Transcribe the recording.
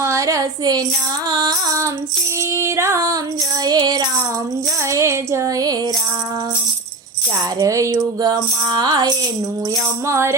છે નામ, શ્રી રામ જય રામ જય જય રામ. ચાર યુગમાં એનું અમર.